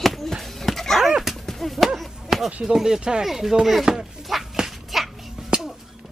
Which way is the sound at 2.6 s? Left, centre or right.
Centre.